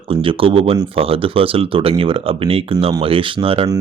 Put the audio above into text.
കുഞ്ചാക്കോ ബോബൻ, ഫഹദ് ഫാസിൽ തുടങ്ങിയവർ അഭിനയിക്കുന്ന മഹേഷ് നാരായണൻ.